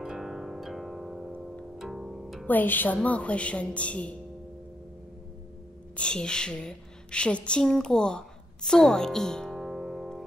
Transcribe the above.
为什么会生气？其实是经过作意。